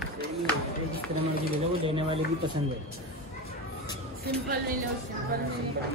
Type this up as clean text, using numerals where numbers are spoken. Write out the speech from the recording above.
जिस तरह मर्जी ले लो, वो लेने वाले की पसंद है। सिंपल ले लो, सिंपल में।